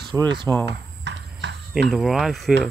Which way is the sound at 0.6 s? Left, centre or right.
Right.